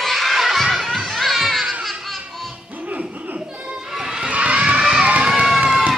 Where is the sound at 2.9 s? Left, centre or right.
Right.